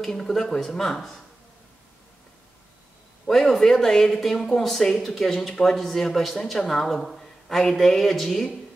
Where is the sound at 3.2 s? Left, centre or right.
Centre.